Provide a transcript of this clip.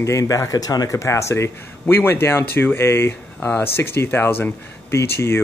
Gain back a ton of capacity. We went down to a 60,000 BTU.